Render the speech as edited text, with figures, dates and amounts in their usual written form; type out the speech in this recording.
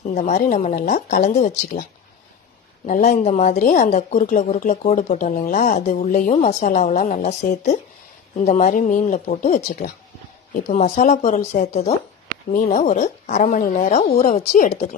இந்த மாதிரி நம்ம நல்லா கலந்து வச்சுக்கலாம். நல்லா இந்த மாதிரி அந்த குறுக்கில் குறுக்கில் கோடு போட்டோம் இல்லைங்களா, அது உள்ளேயும் மசாலாவெல்லாம் நல்லா சேர்த்து இந்த மாதிரி மீனில் போட்டு வச்சுக்கலாம். இப்போ மசாலா பொருள் சேர்த்ததும் மீனை ஒரு அரை மணி நேரம் ஊற வச்சு எடுத்துக்கலாம்.